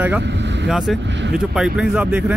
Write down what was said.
जाएगा। यहाँ से ये जो पाइपलाइंस आप देख रहे हैं।